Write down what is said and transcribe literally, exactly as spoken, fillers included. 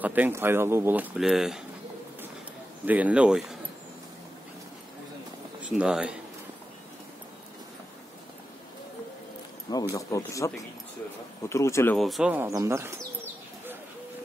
Тең пайдалуу болот беле деген эле ой. Ушундай. Мына бул жакта отурушат. Отургуч эле болсо адамдар.